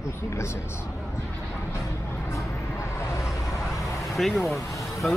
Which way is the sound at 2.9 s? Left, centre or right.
Left.